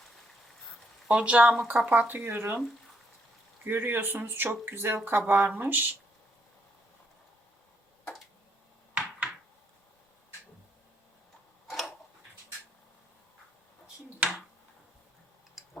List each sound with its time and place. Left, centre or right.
1.0 s speech: centre; by 2.6 s right
3.6 s speech: right
11.7 s tick-tock: centre
14.2 s finger snapping: centre